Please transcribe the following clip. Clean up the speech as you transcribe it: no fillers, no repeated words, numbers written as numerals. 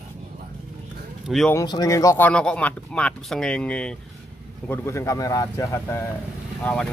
Yo srengenge kok kono kok madhep-madhep srengenge. Engko sing kamera jahat ae. Ora wani.